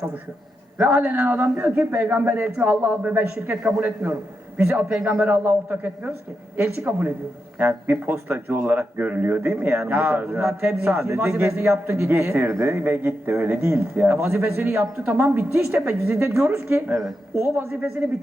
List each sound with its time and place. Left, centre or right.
0.8 s a man's voice: right
16.9 s speech: centre
17.3 s speech: right